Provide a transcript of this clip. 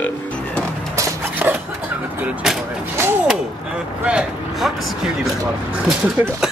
Oh! Greg! Fuck the security department.